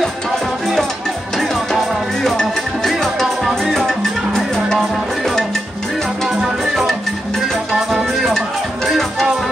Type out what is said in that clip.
Mamma mia, mia, mamma mia, mia, mamma mia, mia, mamma mia, mia, mamma mia, mia, mamma mia, mia, mamma.